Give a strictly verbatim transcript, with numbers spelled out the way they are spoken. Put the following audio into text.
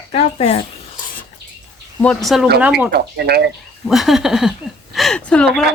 เก้าแปด หมดสรุปแล้วหมด ลง TikTok ไปเลย สรุปแล้ว